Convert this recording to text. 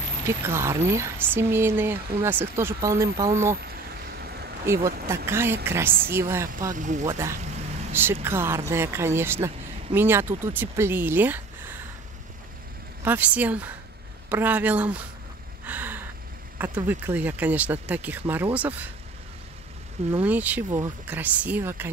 Пекарни семейные, у нас их тоже полным-полно. И вот такая красивая погода. Шикарная, конечно. Меня тут утеплили по всем правилам. Отвыкла я, конечно, от таких морозов. Ну ничего, красиво, конечно.